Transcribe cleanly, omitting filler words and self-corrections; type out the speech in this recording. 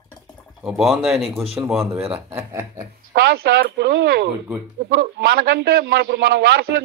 ఓ, బాగుందా నీ క్వశ్చన్? బాగుంది వేరా. కాదు సార్, ఇప్పుడు గుడ్ గుడ్. ఇప్పుడు మనకంటే ఇప్పుడు మనం వారసులు.